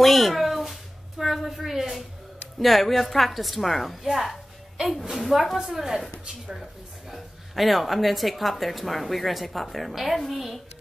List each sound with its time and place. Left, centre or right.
0.0 s a sound: centre
2.6 s speech: centre
7.1 s speech: centre